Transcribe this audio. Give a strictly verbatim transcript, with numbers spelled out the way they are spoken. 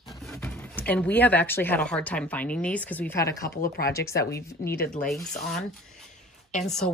And we have actually had a hard time finding these because we've had a couple of projects that we've needed legs on. And so